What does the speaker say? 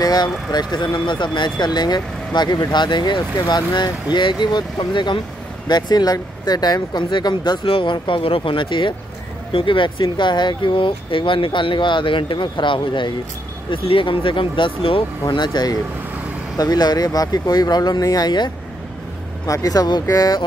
Registration number सब match कर लेंगे, बाकी बिठा देंगे। उसके बाद में ये है कि वो कम से कम वैक्सीन लगते टाइम कम से कम 10 लोगों का ग्रुप होना चाहिए, क्योंकि वैक्सीन का है कि वो एक बार निकालने के बाद आधे घंटे में ख़राब हो जाएगी, इसलिए कम से कम 10 लोग होना चाहिए तभी लग रही है। बाकी कोई प्रॉब्लम नहीं आई है, बाकी सब ओके।